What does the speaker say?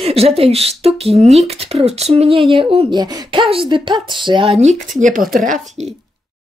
Że tej sztuki nikt prócz mnie nie umie. Każdy patrzy, a nikt nie potrafi.